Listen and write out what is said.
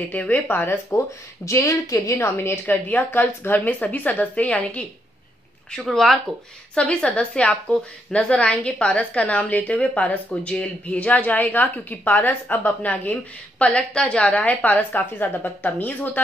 देते हुए पारस को जेल के लिए नॉमिनेट कर दिया। कल घर में सभी सदस्य यानी कि शुक्रवार को सभी सदस्य आपको नजर आएंगे पारस का नाम लेते हुए। पारस को जेल भेजा जाएगा क्योंकि पारस अब अपना गेम पलटता जा रहा है। पारस काफी ज्यादा बदतमीज होता